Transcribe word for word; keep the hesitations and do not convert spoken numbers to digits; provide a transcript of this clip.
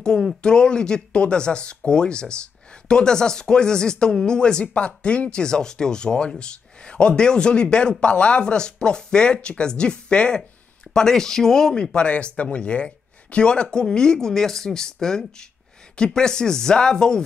Controle de todas as coisas. Todas as coisas estão nuas e patentes aos teus olhos. Ó Deus, eu libero palavras proféticas de fé para este homem, para esta mulher, que ora comigo nesse instante, que precisava ouvir.